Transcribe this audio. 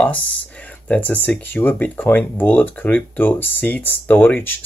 That's a secure Bitcoin wallet crypto seed storage.